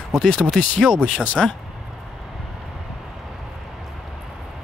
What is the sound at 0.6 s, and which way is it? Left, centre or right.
Speech, centre.